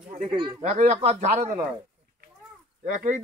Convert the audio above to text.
দেখে নে। একে এক ঝাড়ে দেনা একই।